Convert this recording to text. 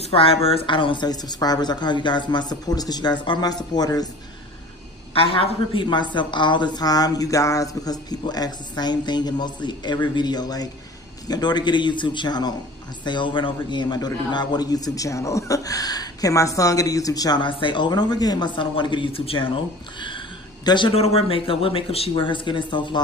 Subscribers, I don't say subscribers, I call you guys my supporters because you guys are my supporters. I have to repeat myself all the time, you guys, because people ask the same thing in mostly every video. Like, can your daughter get a YouTube channel? I say over and over again, my daughter do not want a YouTube channel. Can my son get a YouTube channel? I say over and over again, my son don't want to get a YouTube channel. Does your daughter wear makeup? What makeup she wear? Her skin is so flawless.